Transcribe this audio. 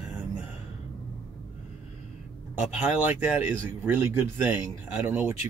And up high like that is a really good thing. I don't know what you